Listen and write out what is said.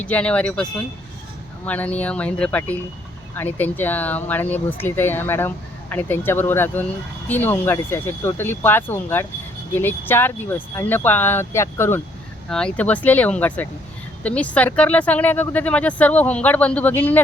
जानेवारीपासून माननीय महेंद्र पाटील आणि त्यांच्या माननीय भोसले मॅडम आणि त्यांच्याबरोबर अजून तीन होमगार्डचे असे totally 5 home guard गेले 4 दिवस अन्न त्याग करून इथे बसलेले होमगार्डसाठी. तर मी सरकारला सांगण्या अगोदर ते माझ्या सर्व होमगार्ड बंधू भगिनींना.